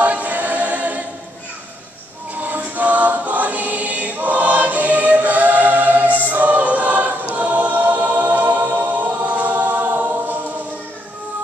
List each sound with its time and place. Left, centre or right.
0.0 s choir: right
2.3 s choir: right
7.3 s music: right